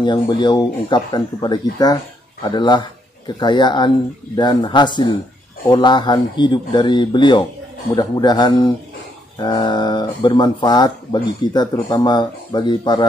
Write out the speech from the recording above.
Yang beliau ungkapkan kepada kita adalah kekayaan dan hasil olahan hidup dari beliau. Mudah-mudahan bermanfaat bagi kita, terutama bagi para